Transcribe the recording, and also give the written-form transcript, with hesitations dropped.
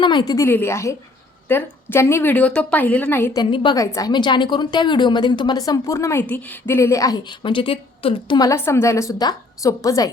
माहिती दिलेली आहे. तर ज्यांनी व्हिडिओ तो पाहिलेला नाही त्यांनी बघायचा आहे, म्हणजे जेणेकरून त्या व्हिडिओमध्ये मी तुम्हाला संपूर्ण माहिती दिलेली आहे, म्हणजे ते तुम्हाला समजायलासुद्धा सोपं जाईल.